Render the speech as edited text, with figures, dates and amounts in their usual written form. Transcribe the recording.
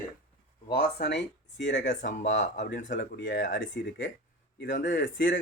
வாசனை சீரக சம்பா அப்படின்னு சொல்லக்கூடிய அரிசி இருக்குது. இது வந்து சீரக.